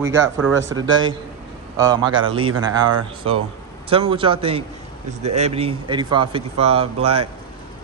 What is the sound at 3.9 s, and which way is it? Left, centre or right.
Speech, centre.